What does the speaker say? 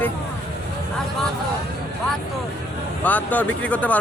72 বিক্রি করতে পারবো।